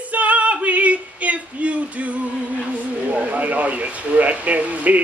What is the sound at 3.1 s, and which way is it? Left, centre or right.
Speech, right.